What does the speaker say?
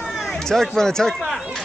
Çek bana çek.